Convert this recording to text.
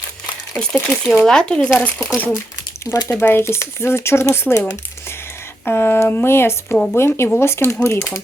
Ось такі фіолетові, зараз покажу в АТБ якісь з чорносливом. Ми спробуємо і волоським горіхом.